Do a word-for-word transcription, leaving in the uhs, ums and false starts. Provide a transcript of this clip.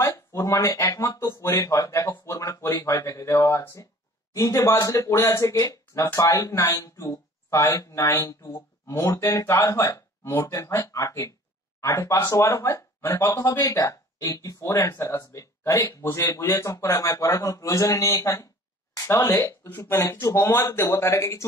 হয়? ফোর মানে একমাত্র ফোর এর হয়। দেখো ফোর মানে ফোরই হয়, দেখে দেওয়া আছে। তিনটে বাদ দিলে পড়ে আছে কে না five nine two, five nine two more than কার হয়? মোর দেন হয় আটের, আটে পাঁচশো বারো হয়, মানে কত হবে এটা? Eighty four answer আসবে, কারেক্ট? বুঝে বুঝে করা মানে করার কোনো প্রয়োজনই নেই এখানে। তাহলে কিছু মানে কিছু হোমওয়ার্ক দেবো, তার আগে কিছু।